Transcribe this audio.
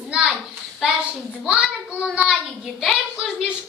Знань. Перший дзвоник лунає, дітей в кожній школі.